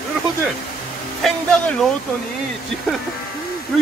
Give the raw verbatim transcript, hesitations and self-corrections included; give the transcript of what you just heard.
여러분들, 생닭을 넣었더니 지금.